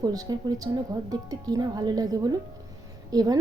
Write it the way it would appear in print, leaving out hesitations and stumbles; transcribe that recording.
পরিষ্কার পরিচ্ছন্ন ঘর দেখতে কী না ভালো লাগে বলুন। এবার।